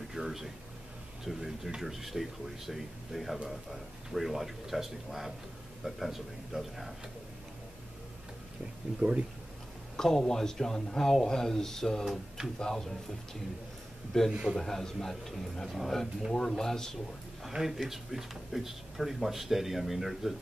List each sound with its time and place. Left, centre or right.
0.1 s air conditioning: centre
1.2 s speech: centre
8.9 s speech: right
9.9 s speech: centre
14.3 s a man's voice: centre
14.6 s speech: centre
17.5 s speech: centre